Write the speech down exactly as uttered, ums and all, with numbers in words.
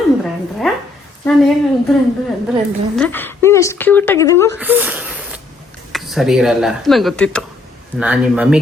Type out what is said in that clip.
ಅಂದ್ರೆ ಅಂದ್ರೆ ನಾನು ಏನು ಅಂದ್ರೆ ಅಂದ್ರೆ ಅಂದ್ರೆ ಅಂದ್ರೆ ಅಂದ್ರೆ ನೀನು ಎಷ್ಟು ಕ್ಯೂಟ್ ಆಗಿದ್ದೀವಿ. ಸರಿ ಇರಲ್ಲ. ನಂಗೆ ಗೊತ್ತಿತ್ತು. ನಾನು ನಿಮ್ಮ ಮಮ್ಮಿ.